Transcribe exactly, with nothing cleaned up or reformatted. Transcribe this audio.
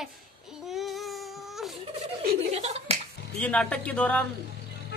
तो ये नाटक के दौरान।